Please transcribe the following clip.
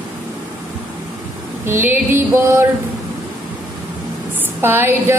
Ladybird, spider.